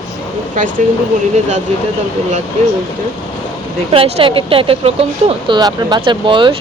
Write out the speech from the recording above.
প্রাইসটা কিন্তু বলি না, যার যেটা দরকার লাগবে ওইটা দেখে। প্রাইসটা এক একটা এক এক রকম তো, তো আপনার বাচ্চার বয়স।